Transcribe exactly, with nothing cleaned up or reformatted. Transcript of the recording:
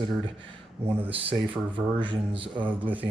One of the safer versions of lithium.